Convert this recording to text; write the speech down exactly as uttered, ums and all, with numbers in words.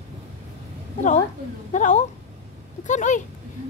Tara oh. Tara oh. Daghan oy.